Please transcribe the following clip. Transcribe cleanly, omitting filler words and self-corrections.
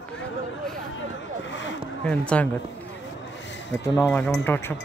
Ntxawg nkawd tus no mas zoo nraug tshaj.